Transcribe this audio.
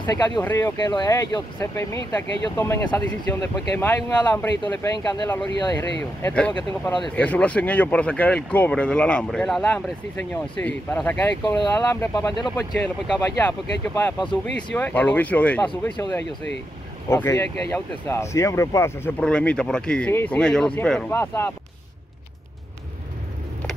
Cerca de un río que ellos se permita que ellos tomen esa decisión después que más hay un alambrito le peguen candela a la orilla del río. Esto es lo que tengo para decir. Eso lo hacen ellos para sacar el cobre del alambre. Del alambre, sí señor, sí. Para sacar el cobre del alambre, para venderlo por chelo, por caballá, porque ellos para su vicio, Para los vicios de ellos. Para su vicio de ellos, sí. Okay. Así es que ya usted sabe. Siempre pasa ese problemita por aquí, con sí, sí, ellos los piperos. Pasa.